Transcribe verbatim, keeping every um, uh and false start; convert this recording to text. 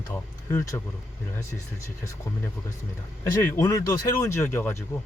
더 효율적으로 일을 할 수 있을지 계속 고민해 보겠습니다. 사실 오늘도 새로운 지역이어가지고.